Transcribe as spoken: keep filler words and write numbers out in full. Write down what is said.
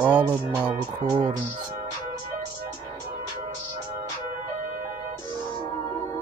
All of my recordings.